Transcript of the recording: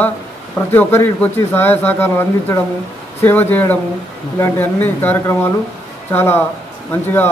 ప్రతి ఒక్కరికి వచ్చి సహాయ సహకారాలు అందించడము, సేవ చేయడము, ఇలాంటి అన్ని కార్యక్రమాలు చాలా మంచిగా.